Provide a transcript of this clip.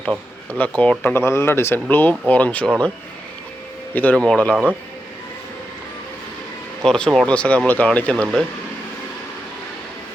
കേട്ടോ. നല്ല കോട്ടന്റെ നല്ല ഡിസൈൻ, ബ്ലൂവും ഓറഞ്ചും ആണ്. ഇതൊരു മോഡലാണ്. കുറച്ച് മോഡൽസൊക്കെ നമ്മൾ കാണിക്കുന്നുണ്ട്.